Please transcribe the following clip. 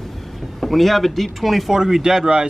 When you have a deep 24-degree dead rise,